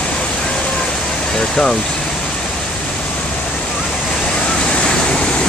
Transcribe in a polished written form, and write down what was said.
There it comes.